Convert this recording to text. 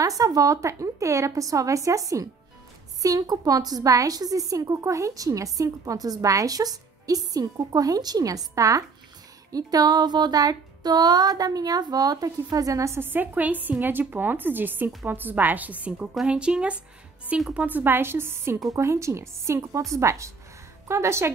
Essa volta inteira, pessoal, vai ser assim. 5 pontos baixos e 5 correntinhas, 5 pontos baixos e 5 correntinhas, tá? Então, eu vou dar toda a minha volta aqui fazendo essa sequencinha de pontos de 5 pontos baixos, 5 correntinhas, 5 pontos baixos, 5 correntinhas, 5 pontos baixos. Quando eu chegar